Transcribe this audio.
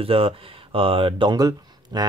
A dongle.